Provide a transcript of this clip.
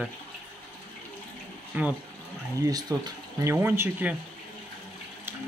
Вот, есть тут неончики.